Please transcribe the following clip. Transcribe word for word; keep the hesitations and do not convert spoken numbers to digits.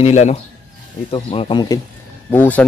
Nila, no. Ito mga kamungkil. Buhusan.